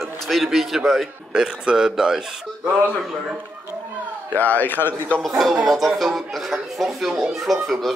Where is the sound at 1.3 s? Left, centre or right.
Centre.